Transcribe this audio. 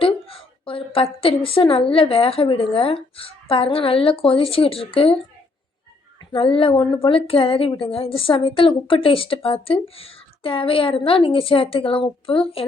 ஒரு 10 நிமிஷம் நல்லா வேக விடுங்க. பாருங்கள், நல்லா கொதிச்சுக்கிட்டு இருக்கு. நல்லா ஒன்று போல் கிளறி விடுங்க. இந்த சமயத்தில் உப்பு டேஸ்ட்டு பார்த்து தேவையாக இருந்தால் நீங்கள் சேர்த்துக்கலாம் உப்பு.